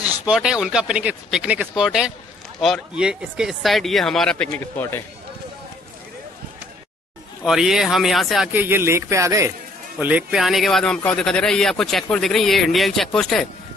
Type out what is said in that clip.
Spot है, उनका picnic spot है, और ये इसके इस साइड ये हमारा पिकनिक स्पॉट है। और ये हम यहाँ से आके ये लेक पे आ गए, और लेक पे आने के बाद हमको दिखा दे रहा है, ये आपको चेक पोस्ट दिख रही है, ये इंडिया की चेक पोस्ट है।